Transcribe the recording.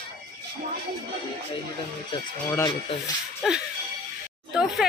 तो।